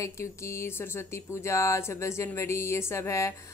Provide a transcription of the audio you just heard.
क्योंकि सरस्वती पूजा, 26 जनवरी ये सब है।